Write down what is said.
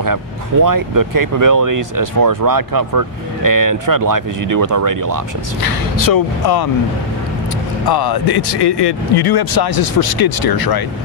Have quite the capabilities as far as ride comfort and tread life as you do with our radial options. So you do have sizes for skid steers, right?